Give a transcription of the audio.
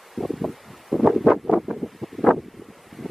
(no speech)